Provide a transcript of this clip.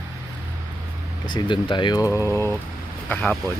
Kasi doon tayo kahapon.